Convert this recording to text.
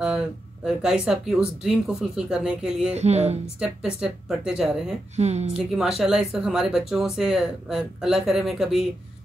कारी साहब की उस ड्रीम को फुलफिल करने के लिए स्टेप पे स्टेप बढ़ते जा रहे हैं। इसलिए कि माशाल्लाह इस वक्त हमारे बच्चों से, अल्लाह करे मैं कभी।